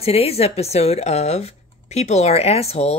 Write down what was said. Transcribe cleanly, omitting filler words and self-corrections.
Today's episode of People Are Assholes.